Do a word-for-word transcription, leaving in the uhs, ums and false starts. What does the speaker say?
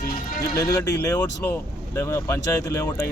దీంట్లో ఎందుకంటే ఈ లేఅవుట్స్లో పంచాయతీ లేఅవుట్.